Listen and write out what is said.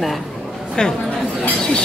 Sì.